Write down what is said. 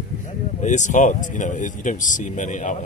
It is hard, you know, you don't see many out.